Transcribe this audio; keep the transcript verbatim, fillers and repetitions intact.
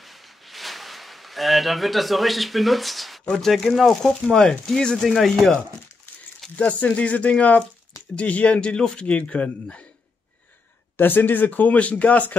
Äh, dann wird das so richtig benutzt. Und äh, genau, guck mal, diese Dinger hier. Das sind diese Dinger, die hier in die Luft gehen könnten. Das sind diese komischen Gaskanister.